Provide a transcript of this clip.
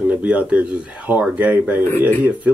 And to be out there just hard gang banging. Yeah, he affiliated.